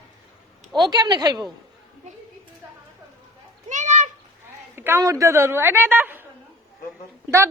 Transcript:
ও কেমনে খাইবো? কামড় দিয়ে ধরবো। এই নে, ধর। ধর।